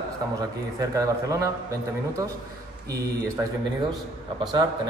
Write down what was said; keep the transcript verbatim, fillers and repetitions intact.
Estamos aquí cerca de Barcelona, veinte minutos, y estáis bienvenidos a pasar.